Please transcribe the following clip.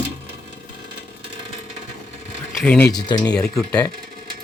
Drainage தண்ணி இறக்கி விட்டேன்.